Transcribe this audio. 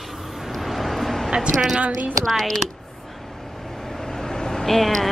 I turn on these lights and